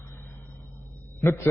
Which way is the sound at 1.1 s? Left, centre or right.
Left.